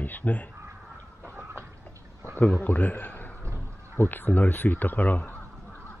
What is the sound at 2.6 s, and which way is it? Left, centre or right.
A man's voice, left.